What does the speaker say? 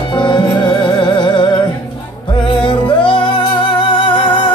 Per te.